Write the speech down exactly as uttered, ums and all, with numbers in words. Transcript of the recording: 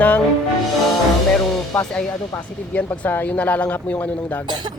Ng ah, merong pas ay ano positive yan pag sa yung nalalanghap mo yung ano ng dagat.